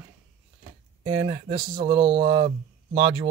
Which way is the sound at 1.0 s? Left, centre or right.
Right.